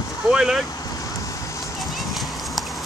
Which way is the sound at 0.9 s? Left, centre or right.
Left.